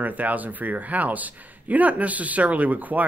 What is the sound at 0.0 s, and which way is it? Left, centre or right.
Speech, right.